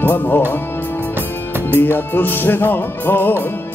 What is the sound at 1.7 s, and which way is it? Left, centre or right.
Music, left.